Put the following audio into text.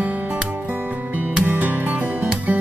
(no speech)